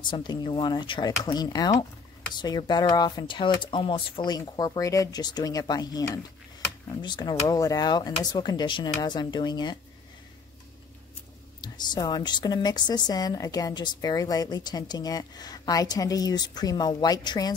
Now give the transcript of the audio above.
Something you want to try to clean out. So you're better off until it's almost fully incorporated, just doing it by hand. I'm just going to roll it out, and this will condition it as I'm doing it. So I'm just going to mix this in, again, just very lightly tinting it. I tend to use Premo White Trans.